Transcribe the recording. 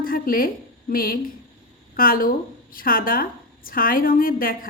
থাকলে মেঘ কালো, সাদা, ছাই রঙের দেখায়।